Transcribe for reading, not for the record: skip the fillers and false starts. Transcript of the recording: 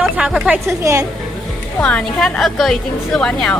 用茶，快快吃先。哇，你看二哥已经吃完了。